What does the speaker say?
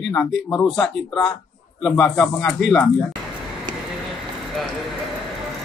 Ini nanti merusak citra lembaga pengadilan ya.